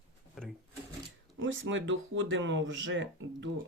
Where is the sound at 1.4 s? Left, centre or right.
Right.